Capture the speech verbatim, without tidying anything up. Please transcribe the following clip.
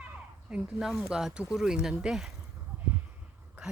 앵두나무가 두 그루 있는데.